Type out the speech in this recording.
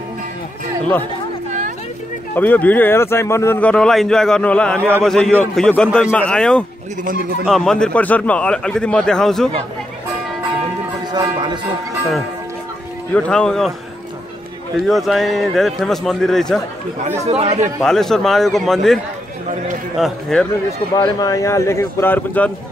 ल अब यो भिडियो हेरेर चाहिँ मनोरञ्जन गर्नु होला, इन्जोय गर्नु होला। हामी अब चाहिँ यो गन्तव्यमा आयौँ। मन्दिर परिसरमा अलिकति म देखाउँछु। यो ठाउँ यो चाहिँ धेरै फेमस मन्दिर रहेछ, भालेश्वर महादेवको मन्दिर। हेर्नु, यसको बारेमा यहाँ लेखेको कुराहरू पनि छन्।